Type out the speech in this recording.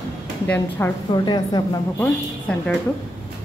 Then third ফ্ল'ৰতে আছে আপোনালোকৰ চেণ্টাৰটো।